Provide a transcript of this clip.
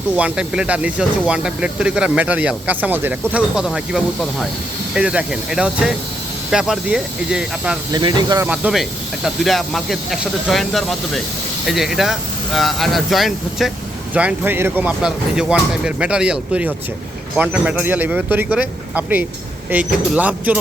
One time plate আর নিচে হচ্ছে one time plate তৈরি করা ম্যাটেরিয়াল, কাঁচামাল যেটা কোথায় উৎপাদন হয়, কীভাবে উৎপাদন হয়। এই যে দেখেন, এটা হচ্ছে পেপার দিয়ে এই যে আপনার লেমিনেটিং করার মাধ্যমে একটা দুইটা মালকে একসাথে জয়েন্ট দেওয়ার মাধ্যমে এই যে এটা জয়েন্ট হচ্ছে, জয়েন্ট হয়ে এরকম আপনার এই যে ওয়ান টাইমের ম্যাটেরিয়াল তৈরি হচ্ছে। One time material এইভাবে তৈরি করে আপনি এই কিন্তু লাভজনক।